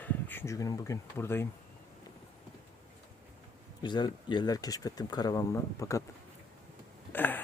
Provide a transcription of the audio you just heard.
Üçüncü günüm bugün buradayım. Güzel yerler keşfettim karavanla. Fakat